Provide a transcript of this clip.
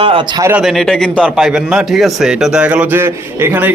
ছাইরা দেন এটা কিন্তু আর পাইবেন না, ঠিক আছে? এটা দেখা গেল যে এখানে।